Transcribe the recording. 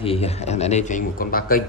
Thì em đã lên cho anh một con ba kênh.